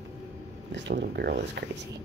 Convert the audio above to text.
This little girl is crazy.